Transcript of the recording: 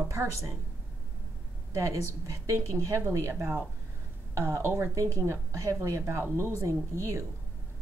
Person that is thinking heavily about, overthinking heavily about losing you.